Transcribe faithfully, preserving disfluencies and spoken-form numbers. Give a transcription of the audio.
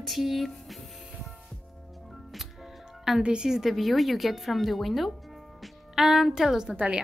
Tea. And this is the view you get from the window. And tell us, Natalia.